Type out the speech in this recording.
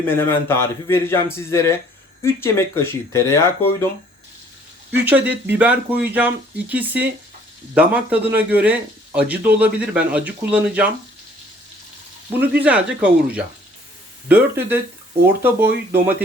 Menemen tarifi vereceğim sizlere. 3 yemek kaşığı tereyağı koydum. 3 adet biber koyacağım. İkisi damak tadına göre acı da olabilir. Ben acı kullanacağım. Bunu güzelce kavuracağım. 4 adet orta boy domates.